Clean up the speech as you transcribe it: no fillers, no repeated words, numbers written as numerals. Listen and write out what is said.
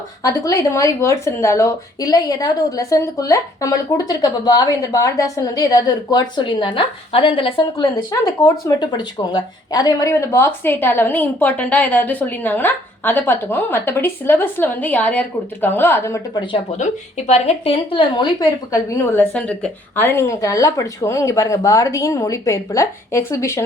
அதுக்குள்ளே இது மாதிரி வேர்ட்ஸ் இருந்தாலோ, இல்லை ஏதாவது ஒரு லெசனுக்குள்ளே நம்மளுக்கு கொடுத்துருக்க, இப்போ பாவேந்தர் பாரதிதாசன் வந்து ஏதாவது ஒரு கோட்ஸ் சொல்லியிருந்தாருன்னா அது அந்த லெசனுக்குள்ளே இருந்துச்சுன்னா அந்த கோட்ஸ் மட்டும் படிச்சுக்கோங்க. அதே மாதிரி அந்த பாக்ஸ் டேட்டாவில் வந்து இம்பார்ட்டண்ட்டாக ஏதாவது சொல்லியிருந்தாங்கன்னா அதை பார்த்துக்கோங்க. மற்றபடி சிலபஸில் வந்து யார் யார் கொடுத்துருக்காங்களோ அதை மட்டும் படித்தா போதும். இப்போ பாருங்க, 10th மொழிபெயர்ப்பு கல்வின்னு ஒரு லெசன் இருக்குது. அதை நீங்கள் நல்லா படிச்சுக்கோங்க. இங்கே பாருங்கள், பாரதியின் மொழிபெயர்ப்பில் எக்ஸிபிஷன்.